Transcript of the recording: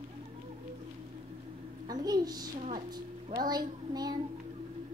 I'm getting shot. Really, man?